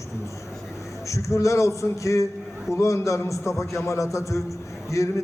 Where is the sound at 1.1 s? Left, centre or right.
Left.